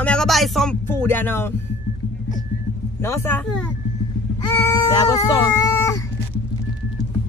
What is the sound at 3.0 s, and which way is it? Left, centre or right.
Speech, centre.